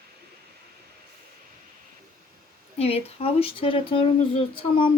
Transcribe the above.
Evet, havuç taratorumuzu tamamladık.